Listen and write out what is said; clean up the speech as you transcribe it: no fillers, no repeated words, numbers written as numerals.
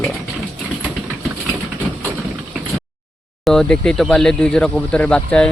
তো দেখতেই তো পারলে দুই জোড়া কবুতরের বাচ্চা।